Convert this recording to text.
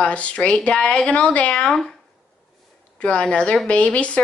A straight diagonal down, draw another baby